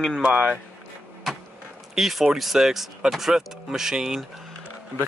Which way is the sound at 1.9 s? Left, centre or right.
Centre.